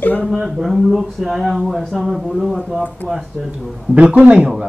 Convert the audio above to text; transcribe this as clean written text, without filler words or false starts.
Sir मैं ब्रह्मलोक से आया हूँ, ऐसा मैं बोलूंगा तो आपको आश्चर्य होगा। बिल्कुल नहीं होगा।